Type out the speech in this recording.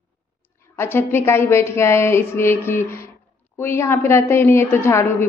और छत पे काई बैठ गया है इसलिए कि कोई यहाँ पे रहता ही नहीं है, तो झाड़ू भी।